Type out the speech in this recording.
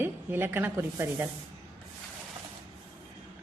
இலக்கண குறிப்பறிதல்.